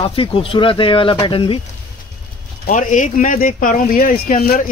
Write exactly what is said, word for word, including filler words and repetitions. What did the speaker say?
काफी खूबसूरत है ये वाला पैटर्न भी। और एक मैं देख पा रहा हूँ भैया इसके अंदर।